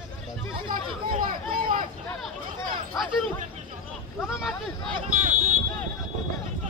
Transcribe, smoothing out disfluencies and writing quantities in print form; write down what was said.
Go wide, go wide. Akiru.